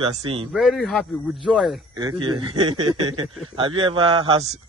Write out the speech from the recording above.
You are seeing? Very happy with joy. Okay. Have you ever has